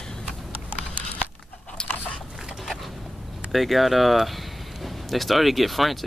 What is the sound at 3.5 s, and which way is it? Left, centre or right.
Speech, centre.